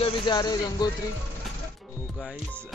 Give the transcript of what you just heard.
अभी जा रहे हैं गंगोत्री। तो गाइस।